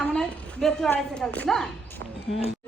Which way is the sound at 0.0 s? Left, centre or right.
Centre.